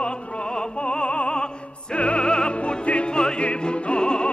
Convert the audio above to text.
Тропа, все пути твои.